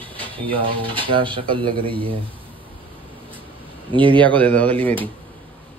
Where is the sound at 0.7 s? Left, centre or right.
Centre.